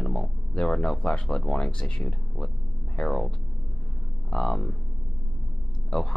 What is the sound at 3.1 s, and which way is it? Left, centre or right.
Speech, centre.